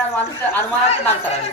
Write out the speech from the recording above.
అనుమానం నాకు.